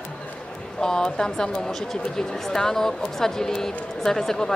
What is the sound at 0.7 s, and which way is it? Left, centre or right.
Speech, centre.